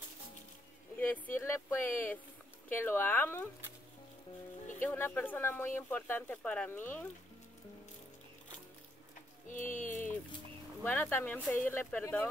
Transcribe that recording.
Y decirle pues que lo amo y que es una persona muy importante para mí. Y bueno, también pedirle perdón.